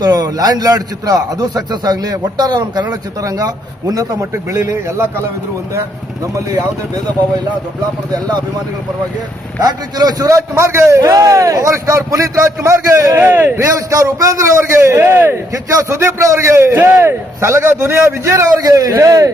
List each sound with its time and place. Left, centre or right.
0.0 s a man's voice: right
6.3 s a man's voice: right
8.1 s a man's voice: right
9.6 s a man's voice: right
13.1 s a man's voice: right
13.6 s a man's voice: right
15.7 s a man's voice: right
18.6 s a man's voice: right